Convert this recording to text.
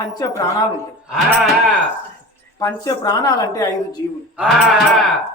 పంచ ప్రాణాలు ఉంటాయి. పంచ ప్రాణాలంటే 5 జీవులు.